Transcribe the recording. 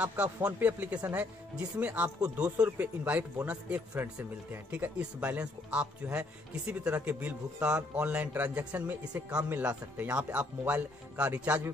आपका फोन पे एप्लीकेशन है जिसमें आपको 200 रुपये इनवाइट बोनस एक फ्रेंड से मिलते हैं, ठीक है। इस बैलेंस को आप जो है किसी भी तरह के बिल भुगतान, ऑनलाइन ट्रांजैक्शन में इसे काम में ला सकते हैं। यहाँ पे आप मोबाइल का रिचार्ज भी